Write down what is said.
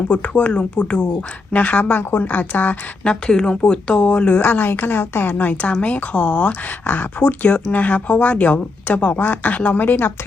ปู่ทวดหลวงปู่ดูนะคะ บางคนอาจจะนับถือหลวงปู่โตหรืออะไรก็แล้วแต่หน่อยจะไม่ขอ พูดเยอะนะคะ เพราะว่าเดี๋ยวจะบอกว่าอ่ะเราไม่ได้นับถือ